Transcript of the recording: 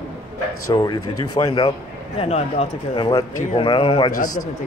So if you do find out, Yeah, no, I'll take care of that. And let people know. I just definitely take.